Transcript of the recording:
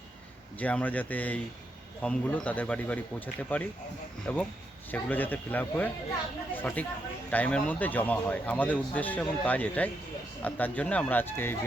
যে আমরা যাতে এই ফর্মগুলো তাদের বাড়ি বাড়ি পৌঁছাতে পারি এবং সেগুলো যাতে ফিল আপ হয়ে সঠিক টাইমের মধ্যে জমা হয়। আমাদের উদ্দেশ্য এবং কাজ এটাই। আর তার জন্য আমরা আজকে এই।